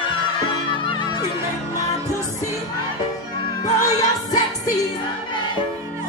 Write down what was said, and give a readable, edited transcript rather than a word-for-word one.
You make my pussy, boy, you're sexy.